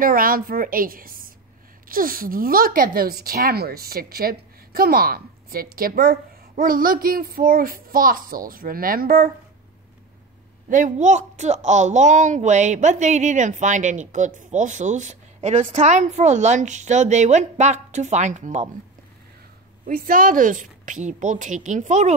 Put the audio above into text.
Around for ages. "Just look at those cameras," said Chip. "Come on," said Kipper. "We're looking for fossils, remember?" They walked a long way, but they didn't find any good fossils. It was time for lunch, so they went back to find Mum. "We saw those people taking photos.